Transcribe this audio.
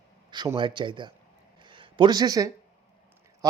সময়ের চাহিদা। পরিশেষে।